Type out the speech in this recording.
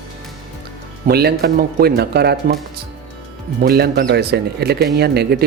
મૂલ્યાંકનમાં કોઈ નકારાત્મક મૂલ્યાંકન રહેશે નહીં, એટલે કે અહીંયા નેગેટિવ.